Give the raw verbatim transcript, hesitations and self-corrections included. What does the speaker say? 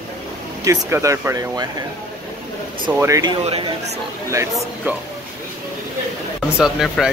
किस कदर पड़े हुए हैं। सो रेडी हो रहे हैं, so let's go. हम सब ने फ्राई।